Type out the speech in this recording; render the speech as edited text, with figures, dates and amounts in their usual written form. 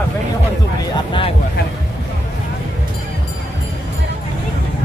ไม่มีคนสูบบุหรี่อัดหน้ากูอะ